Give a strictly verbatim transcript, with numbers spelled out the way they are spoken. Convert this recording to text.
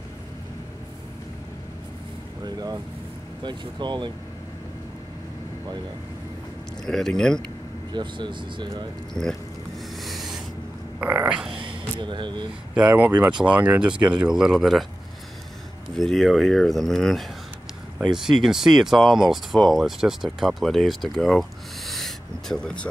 Right on. Thanks for calling. Bye now. Heading in. Jeff says to say hi. Yeah. Uh, I'm gonna head in. Yeah, I won't be much longer. I'm just gonna do a little bit of video here of the moon. Like you can see, it's almost full. It's just a couple of days to go until it's